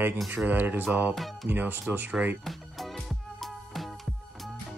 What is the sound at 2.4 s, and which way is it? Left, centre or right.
Music, centre.